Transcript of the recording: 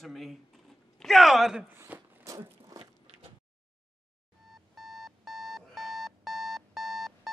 To me. God!